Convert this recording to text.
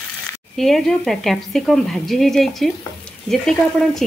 ପିଆଜ କ୍ୟାପ୍ସିକମ୍ ଭାଜି ହେଇଯାଇଛି। ଯେତିକି ଆପଣ।